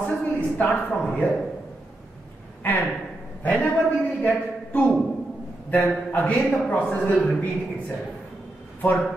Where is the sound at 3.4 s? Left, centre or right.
Left.